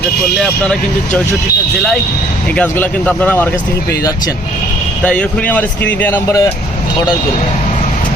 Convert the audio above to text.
করলে আপনারা কিন্তু 64টা জেলায় এই গাছগুলো কিন্তু আপনারা আমার কাছ থেকে পেয়ে যাচ্ছেন। তাই এখনই আমার স্ক্রিনে দেওয়া নাম্বারে অর্ডার করুন।